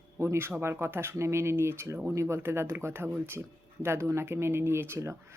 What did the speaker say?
উনি সবার কথা শুনে মেনে নিয়েছিল। উনি বলতে দাদুর কথা বলছি, দাদু ওনাকে মেনে নিয়েছিল।